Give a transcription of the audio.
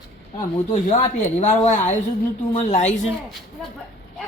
હા, હું તો જો આ પહેલી વાર હોય આવ્યો છું જ ને તું મને લાવી છે. પેલા.